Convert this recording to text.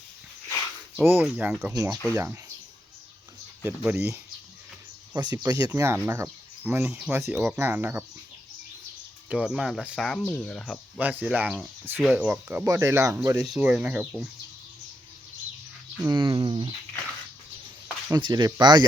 โอ้ย ยางกะฮั่ว เพราะยางเฮ็ดบ่ดี ว่าสิไปเฮ็ดงานนะครับ มื้อนี้ว่าสิออกงานนะครับ จอดมาละ 3 มื้อแล้วครับ ว่าสิล้างส่วยออกก็บ่ได้ล้าง บ่ได้ส่วยนะครับผม มันสิได้ปะย